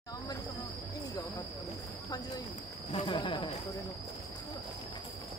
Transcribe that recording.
あんまりその意味が分かってない。漢字の意味。それの。